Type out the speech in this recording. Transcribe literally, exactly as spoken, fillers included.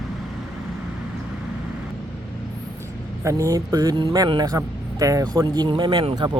อันนี้ปืนแม่นนะครับ แต่คนยิงไม่แม่นครับผม